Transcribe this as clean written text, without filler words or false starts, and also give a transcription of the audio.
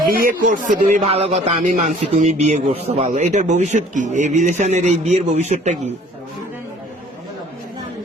বিয়ে করছো তুমি, ভালো কথা, আমি মানছি তুমি বিয়ে করছো ভালো, এটার ভবিষ্যৎ কি? এই রিলেশনের, এই বিয়ের ভবিষ্যৎটা কি?